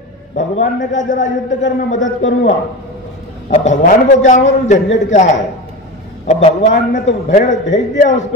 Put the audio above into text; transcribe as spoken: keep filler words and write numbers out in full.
भगवान ने कहा जरा युद्ध कर, मैं मदद करूंगा। अब भगवान को क्या मालूम झंझट क्या है। अब भगवान ने तो भेज दिया उसको।